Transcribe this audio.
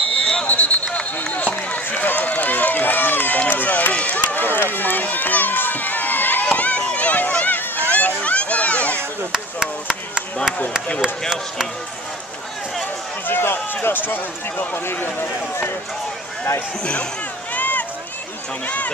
She cuts up Carry kick made by number 6. Michael Kiwakowski. She's not struggling to keep up on any of them. Nice. Thomas.